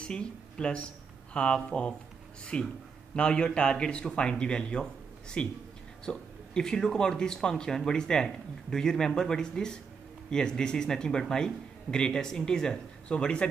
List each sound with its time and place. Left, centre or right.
0.0 s speech: centre